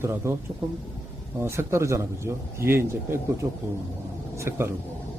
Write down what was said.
더라도 조금 색다르잖아, 그죠? 뒤에 이제 백도 조금 색다르고.